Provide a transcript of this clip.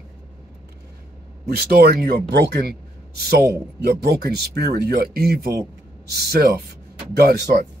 Restoring your broken soul, your broken spirit, your evil self. God will start